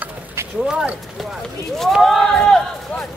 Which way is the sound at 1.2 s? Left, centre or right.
Centre.